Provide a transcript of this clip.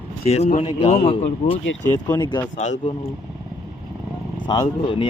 చేసుకొని ఇప్పుడు మా కాదు. కొడుకు చేసుకో. చేసుకొని కాదు, సాదుకో, నువ్వు సాదుకో నీ.